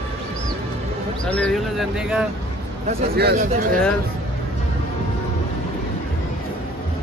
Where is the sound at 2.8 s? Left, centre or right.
Right.